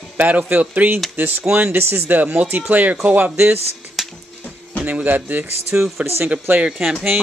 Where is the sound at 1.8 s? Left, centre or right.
Right.